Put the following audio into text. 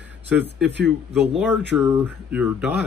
So if the larger your